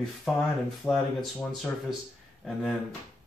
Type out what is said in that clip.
Fine and flat against one surface, and then